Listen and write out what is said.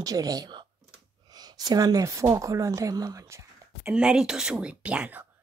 Mangeremo. Se va nel fuoco lo andremo a mangiare. È merito suo il piano.